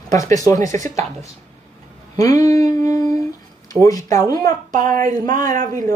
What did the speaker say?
Para as pessoas necessitadas. Hoje tá uma paz maravilhosa.